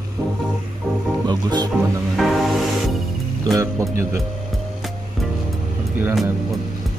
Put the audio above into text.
Bagus pemandangannya. Itu airport juga. Parkiran airport.